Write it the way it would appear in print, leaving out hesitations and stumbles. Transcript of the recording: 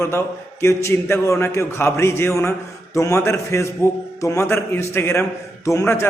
দাও। কেউ চিন্তা করো না, কেউ ঘাবড়ি যেও না। তোমাদের ফেসবুক, তোমাদের ইনস্টাগ্রাম, তোমরা।